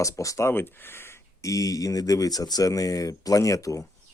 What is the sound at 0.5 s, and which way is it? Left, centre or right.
Speech, left.